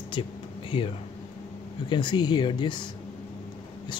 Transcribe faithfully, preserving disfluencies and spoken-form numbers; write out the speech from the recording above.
Chip here. You can see here this is.